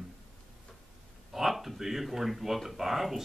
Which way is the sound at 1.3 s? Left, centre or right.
Centre.